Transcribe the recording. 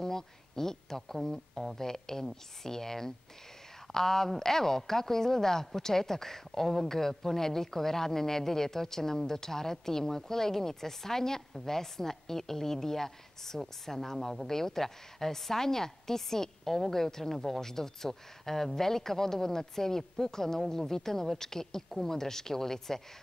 I tokom ove emisije. A evo, kako izgleda početak ovog ponedeljkove radne nedelje, to će nam dočarati moje koleginice Sanja, Vesna i Lidija su sa nama ovoga jutra. Sanja, ti si ovoga jutra na Voždovcu. Velika vodovodna cev je pukla na uglu Vitanovačke i Kumodraške ulice.